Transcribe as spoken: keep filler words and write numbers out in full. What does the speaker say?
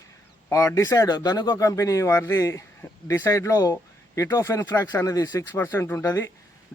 Decide Dhanuka company వారిది డిసైడ్లో ఇటోఫెన్ఫ్రాక్స్ అనేది six percent ఉంటుంది.